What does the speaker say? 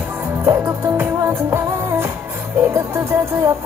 결국 또 미워지네. 이것도 제주야.